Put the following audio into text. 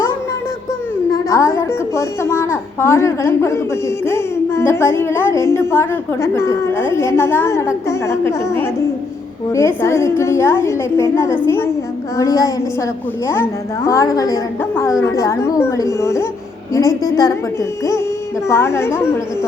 நடக்கும். அதற்கு பொருத்தமான பாடல்களும் கொடுக்கப்பட்டிருக்கு. இந்த பதிவில் 2 பாடல் கொடுக்கப்பட்டிருக்கு. அதாவது என்னதான் நடக்கும் நடக்கட்டுமே, பேசுவது கிளியா இல்லை பெண்ணரசி மொழியா என்று சொல்லக்கூடிய பாடல்கள் இரண்டும் அவருடைய அனுபவ மொழிகளோடு இணைத்து தரப்பட்டிருக்கு. இந்த பாடல் தான் உங்களுக்கு.